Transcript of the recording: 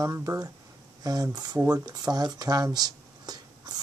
Number, and 4, 5 times.